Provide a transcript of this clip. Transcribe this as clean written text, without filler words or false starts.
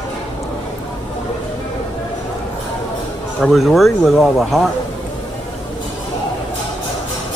I was worried with all the hot.